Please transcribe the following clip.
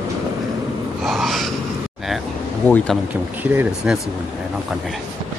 ね、大分の雪も綺麗ですね、すごいね。なんかね。